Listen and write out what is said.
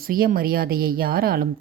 சுயமரியாதையை யாராலும்.